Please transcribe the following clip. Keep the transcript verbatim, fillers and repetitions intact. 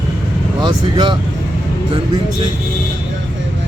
వాసిగా జన్మించి.